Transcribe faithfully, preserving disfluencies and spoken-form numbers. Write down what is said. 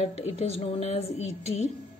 It is known as E T.